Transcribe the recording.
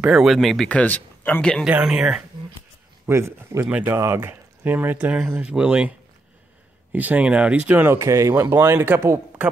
Bear with me because I'm getting down here with my dog. See him right there? There's Willie. He's hanging out. He's doing okay. He went blind a couple